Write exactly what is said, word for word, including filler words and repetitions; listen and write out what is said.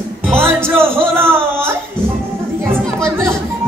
Manjo Holai. Yes,